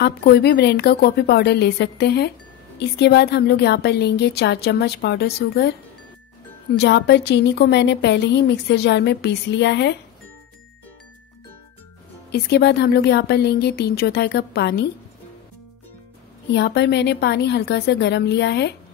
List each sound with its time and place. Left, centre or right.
0.0 s a woman's voice: left
6.8 s a woman's voice: left
12.3 s a woman's voice: left
16.5 s a woman's voice: left